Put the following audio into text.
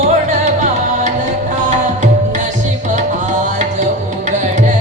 बालका, नशीब आज उघड.